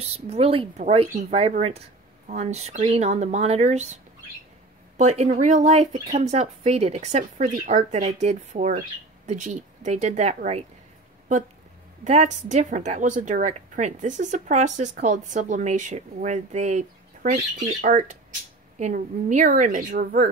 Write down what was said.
Really bright and vibrant on screen on the monitors, but in real life it comes out faded, except for the art that I did for the Jeep. They did that right. But that's different. That was a direct print. This is a process called sublimation, where they print the art in mirror image, reverse.